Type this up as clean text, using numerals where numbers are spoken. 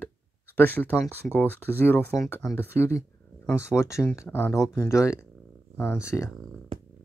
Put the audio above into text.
Special thanks goes to Zero Funk and The Fury. Thanks for watching and I hope you enjoy it, and see ya.